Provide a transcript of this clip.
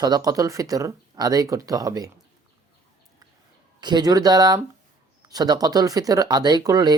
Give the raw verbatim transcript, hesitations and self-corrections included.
সদাকাতুল ফিতর আদায় করতে হবে। খেজুর দ্বারা সদাকাতুল ফিতর আদায় করলে।